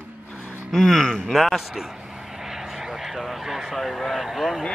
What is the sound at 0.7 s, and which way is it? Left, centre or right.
Speech, centre.